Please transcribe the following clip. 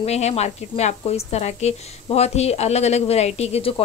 है। मार्केट में आपको इस तरह के बहुत ही अलग अलग वैरायटी के जो।